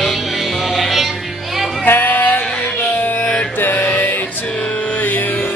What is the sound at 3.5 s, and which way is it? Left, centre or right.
Music, left.